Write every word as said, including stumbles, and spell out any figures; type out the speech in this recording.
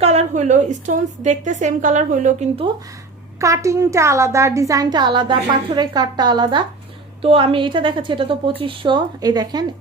Colour হইলো, Stones দেখতে same colour হইলো, কিন্তু কাটিংটা আলাদা, ডিজাইনটা আলাদা, পাথরের কাটটা আলাদা। তো আমি এটা দেখাচ্ছি, এটা তো পঁচিশশো। এই দেখেন।